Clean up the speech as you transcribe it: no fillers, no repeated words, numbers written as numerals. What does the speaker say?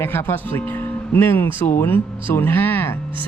นะครับพลาสติก1005